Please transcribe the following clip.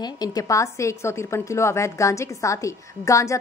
हैं। इनके पास से 153 किलो अवैध गांजे के साथ ही गांजा।